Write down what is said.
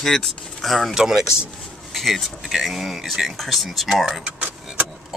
Kids, her and Dominic's kid is getting christened tomorrow.